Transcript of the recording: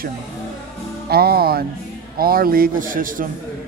On our legal system.